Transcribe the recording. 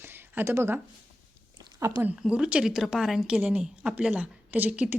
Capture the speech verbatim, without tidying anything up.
आता बघा, आपण गुरुचरित्र पारायण केल्याने आपल्याला त्याचे किती.